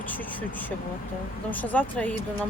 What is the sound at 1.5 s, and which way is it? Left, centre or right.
Speech, centre.